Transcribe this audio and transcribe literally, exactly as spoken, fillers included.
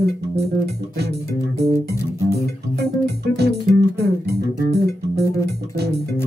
(no speech)